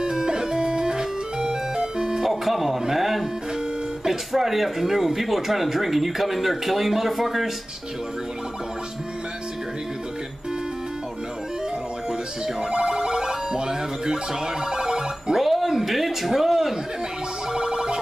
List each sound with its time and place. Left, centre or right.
0.0 s music: right
2.2 s music: centre
4.0 s speech: centre
12.5 s music: right
15.3 s a sound: centre
17.5 s a sound: right